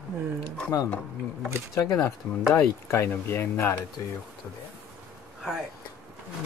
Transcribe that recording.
まあ、ぶっちゃけなくても第1回のビエンナーレということで。はい。